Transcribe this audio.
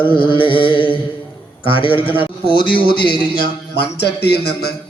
കാടി കളിക്കുന്ന പോതി ഊതി എരിഞ്ഞ മൺചട്ടിയിൽ നിന്ന്.